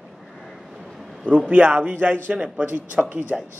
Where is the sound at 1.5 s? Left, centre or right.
Right.